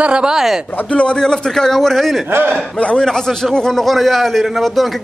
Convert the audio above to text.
Rabaahe. War Cabdullow, adiga laftirkaagaan war hayne, Madaxweyne Xasan Sheekh wuxuu noqonayaa, la yidhi, nabadoonka.